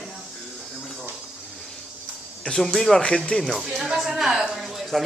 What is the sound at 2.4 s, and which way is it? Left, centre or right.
Speech, centre.